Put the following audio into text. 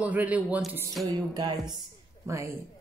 Really want to show you guys my